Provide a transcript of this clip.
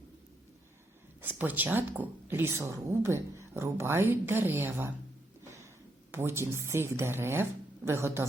Спочатку лісоруби рубають дерева. Потім з цих дерев виготовляють.